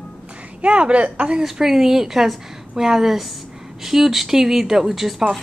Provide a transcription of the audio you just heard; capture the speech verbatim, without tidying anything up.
Yeah, but it, I think it's pretty neat because we have this huge T V that we just bought.